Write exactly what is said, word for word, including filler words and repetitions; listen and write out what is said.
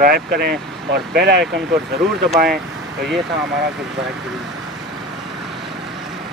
Subscribe करें और bell icon को ज़रूर दबाएं। तो ये था हमारा कुछ बेहतरीन।